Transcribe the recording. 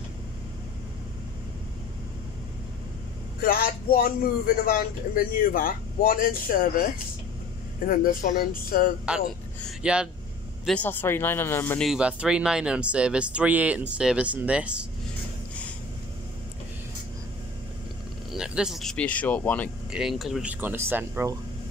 Because I had one moving around in manoeuvre, one in service, and then this one in service. And, yeah, this are 39 on a manoeuvre, 39 in service, 38 in service, and this. This will just be a short one again, because we're just going to Central.